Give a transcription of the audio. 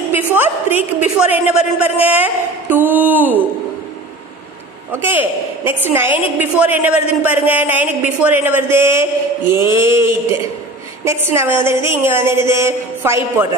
Before 3க்கு before என்ன வரும்னு பாருங்க, 2. ஓகே, நெக்ஸ்ட் 9க்கு பிஃபோர் என்ன வருதுன்னு பாருங்க. 9க்கு பிஃபோர் என்ன வருது? 8. நெக்ஸ்ட் நம்ம வந்து இங்க வந்து என்னது 5 போடுறேன்.